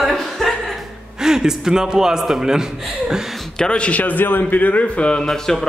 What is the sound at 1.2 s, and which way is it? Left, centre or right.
A man's voice, centre.